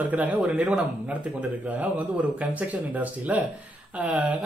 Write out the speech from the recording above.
இருக்கிறாங்க, ஒரு நிறுவனம் நடத்தி கொண்டு இருக்கிறாங்க. அவங்க வந்து ஒரு கன்ஸ்ட்ரக்ஷன் இண்டஸ்ட்ரியில.